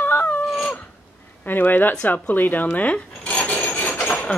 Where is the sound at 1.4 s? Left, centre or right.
Left.